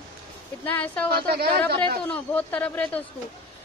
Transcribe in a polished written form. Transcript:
इतना ऐसा हुआ तो तड़प रहे तो बहुत तड़प रहे थे उसको।